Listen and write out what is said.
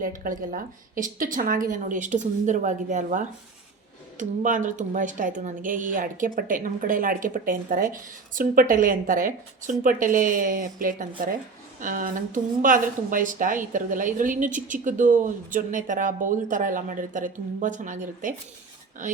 ಪ್ಲೇಟ್ಗಳಿಗೆಲ್ಲ ಎಷ್ಟು ಚೆನ್ನಾಗಿದೆ ನೋಡಿ, ಎಷ್ಟು ಸುಂದರವಾಗಿದೆ ಅಲ್ವಾ? ತುಂಬ ಅಂದರೆ ತುಂಬ ಇಷ್ಟ ಆಯಿತು ನನಗೆ ಈ ಅಡಿಕೆ ಪಟ್ಟೆ. ನಮ್ಮ ಕಡೆ ಎಲ್ಲ ಅಡಿಕೆ ಪಟ್ಟೆ ಅಂತಾರೆ, ಸುಣ್ಪಟ್ಟೆಲೆ ಅಂತಾರೆ, ಸುಣ್ಪಟ್ಟೆಲೆ ಪ್ಲೇಟ್ ಅಂತಾರೆ. ನಂಗೆ ತುಂಬ ಅಂದರೆ ತುಂಬ ಇಷ್ಟ ಈ ಥರದ್ದೆಲ್ಲ. ಇದರಲ್ಲಿ ಇನ್ನೂ ಚಿಕ್ಕ ಚಿಕ್ಕದು ಜೊನ್ನೆ ಥರ, ಬೌಲ್ ಥರ ಎಲ್ಲ ಮಾಡಿರ್ತಾರೆ, ತುಂಬ ಚೆನ್ನಾಗಿರುತ್ತೆ.